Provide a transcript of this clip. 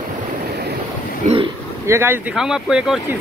ये गाइस दिखाऊं आपको एक और चीज़।